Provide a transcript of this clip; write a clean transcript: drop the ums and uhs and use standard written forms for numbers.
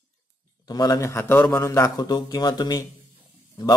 तुम्हाला मी हातावर बनवून दाखवतो किंवा तुम्ही.